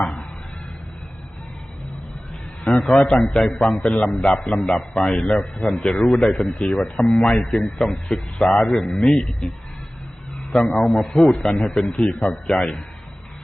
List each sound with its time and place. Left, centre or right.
0.0 s a sound: left
2.9 s a man's voice: centre
5.7 s a man's voice: centre
8.4 s a man's voice: left
8.7 s a man's voice: centre
10.5 s a man's voice: centre
11.0 s a man's voice: centre